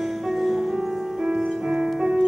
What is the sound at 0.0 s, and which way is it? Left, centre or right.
Music, centre.